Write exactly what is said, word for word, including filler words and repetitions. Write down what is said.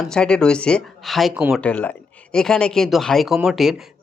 সাইডে রয়েছে হাইকমোটের লাইন। এখানে কিন্তু হাইকমোটের।